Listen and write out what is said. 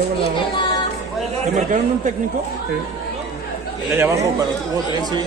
¿Te marcaron un técnico? Sí. El de allá abajo, cuando hubo tres, sí.